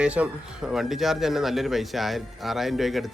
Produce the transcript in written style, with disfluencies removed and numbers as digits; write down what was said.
ഏകദേശം വണ്ടി ചാർജ് തന്നെ നല്ലൊരു പൈസ, 6000 രൂപയ്ക്ക് അടുത്ത്.